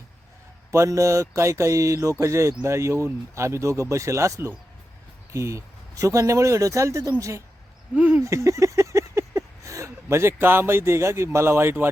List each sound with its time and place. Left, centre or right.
0.7 s speech: right
7.9 s speech: centre
8.2 s a sound: right